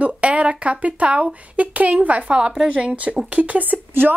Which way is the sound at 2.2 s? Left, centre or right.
Right.